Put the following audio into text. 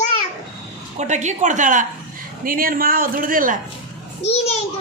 ಕೊಟ್ಟಕಿ ಕೊಡ್ತಾಳ, ನೀನೇನು ಮಾವ ದುಡ್ದಿಲ್ಲ. ನೀನೇನ್?